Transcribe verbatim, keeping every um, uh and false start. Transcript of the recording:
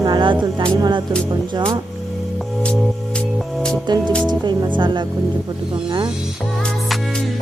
மிளகாத்தூள், தனி மிளகாத்தூள் கொஞ்சம், chicken sixty five masala கொஞ்சம் போட்டுக்கோங்க.